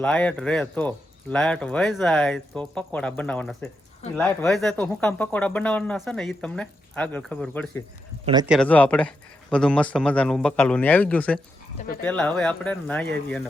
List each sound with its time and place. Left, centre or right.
0.0 s speech: centre
8.2 s speech: centre
8.4 s speech: centre